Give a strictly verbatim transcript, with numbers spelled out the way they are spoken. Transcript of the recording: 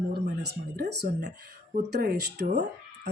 ಮೂರು ಮೈನಸ್ ಮಾಡಿದರೆ ಸೊನ್ನೆ. ಉತ್ತರ ಎಷ್ಟು?